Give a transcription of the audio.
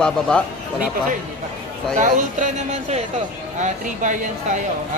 Bababa? Wala Hindi pa, sir, hindi pa. Sa So, ayan. Ultra naman, sir, ito, 3 variants tayo.